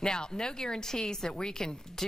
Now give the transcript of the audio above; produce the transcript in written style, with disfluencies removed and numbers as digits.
Now, no guarantees that we can do.